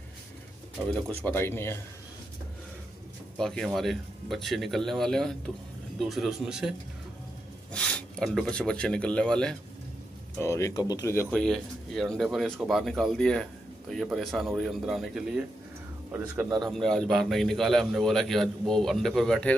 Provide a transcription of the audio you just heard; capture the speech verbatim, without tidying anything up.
अभी तक कुछ पता ही नहीं है। बाकी हमारे बच्चे निकलने वाले हैं, तो दूसरे उसमें से अंडों पर से बच्चे निकलने वाले हैं। और एक कबूतरी देखो, ये ये अंडे पर है, इसको बाहर निकाल दिया है, तो ये परेशान हो रही है अंदर आने के लिए। और इसका नर हमने आज बाहर नहीं निकाला, हमने बोला कि आज वो अंडे पर बैठेगा।